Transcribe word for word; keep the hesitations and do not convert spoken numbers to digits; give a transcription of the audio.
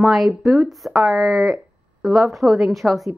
My boots are Love Clothing Chelsea.